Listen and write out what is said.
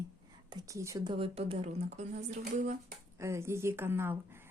Такий чудовий подарунок вона зробила. Її канал.